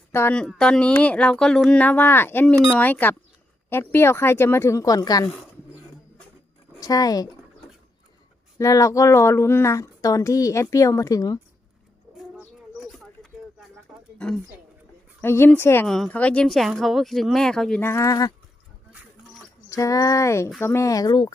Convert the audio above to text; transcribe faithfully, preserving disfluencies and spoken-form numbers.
ตอนตอนนี้เราก็ลุ้นนะว่าแอดมินน้อยกับแอดเปรี้ยวใครจะมาถึงก่อนกัน ใช่ แล้วเราก็รอลุ้นนะ ตอนที่แอดเปรี้ยวมาถึง อืม เรายิ้มแฉ่งเขาก็ยิ้มแฉ่งเขาก็คิดถึงแม่เขาอยู่นะ ใช่ ก็แม่ก็ลูก